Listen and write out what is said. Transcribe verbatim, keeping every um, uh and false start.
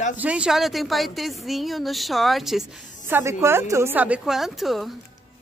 Gente, olha, tem paetezinho nos shorts. Sabe Sim. quanto? Sabe quanto?